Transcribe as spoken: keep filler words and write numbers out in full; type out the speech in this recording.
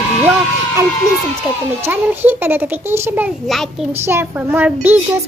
Video. And please subscribe to my channel, hit the notification bell, like and share for more videos.